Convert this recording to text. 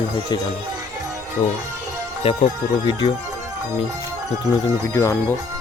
হয়েছে জানো। তো দেখো পুরো ভিডিও, আমি নতুন নতুন ভিডিও আনবো।